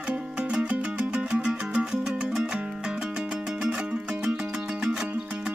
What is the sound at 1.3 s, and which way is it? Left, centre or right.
Music, centre.